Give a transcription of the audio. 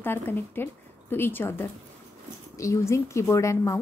Are connected to each other using keyboard and mouse.